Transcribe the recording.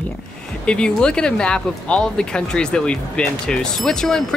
If you look at a map of all of the countries that we've been to, Switzerland pretty